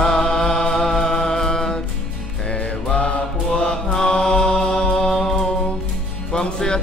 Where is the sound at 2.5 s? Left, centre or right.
Left.